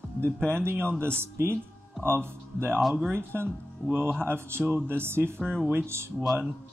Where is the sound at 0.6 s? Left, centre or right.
Right.